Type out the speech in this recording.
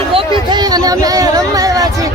ગોપી થઈ અને અમે અહીંયા રમવા આવ્યા છીએ.